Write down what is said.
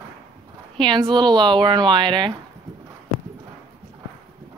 Hands a little lower and wider.